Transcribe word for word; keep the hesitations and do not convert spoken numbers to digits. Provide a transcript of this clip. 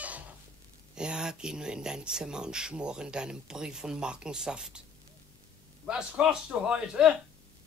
Ja, geh nur in dein Zimmer und schmore in deinem Brief- und Markensaft. Was kochst du heute?